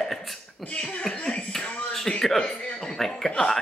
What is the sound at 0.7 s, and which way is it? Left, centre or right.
Speech, left.